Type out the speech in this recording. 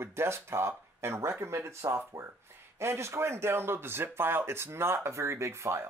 Desktop and recommended software. And just go ahead and download the zip file. It's not a very big file.